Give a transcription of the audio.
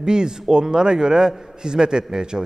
Biz onlara göre hizmet etmeye çalışıyoruz.